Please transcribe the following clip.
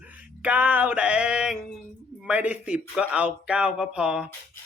9แดง ไม่ได้10ก็เอา9ก็พอ